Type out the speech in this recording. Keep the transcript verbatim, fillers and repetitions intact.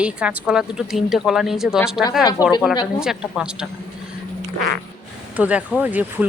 এই কাঁচকলা দুটো তিনটে কলা নিয়েছে দশ টাকা, আর বড় কলাটা নিয়েছে একটা পাঁচ টাকা। তো দেখো যে ফুল।